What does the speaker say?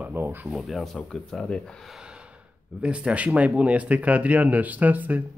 La 91 de ani sau cât are. Vestea și mai bună este că Adrian Năstase.